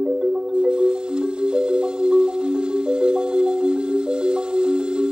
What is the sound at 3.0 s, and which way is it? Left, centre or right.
Music, right.